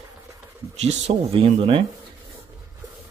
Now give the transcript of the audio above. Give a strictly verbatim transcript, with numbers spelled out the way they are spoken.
Dissolvendo, né?